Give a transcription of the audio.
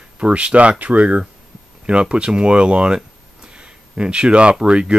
For a stock trigger, you know, I put some oil on it, and it should operate good.